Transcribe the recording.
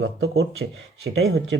বিভক্ত করছে, সেটাই হচ্ছে।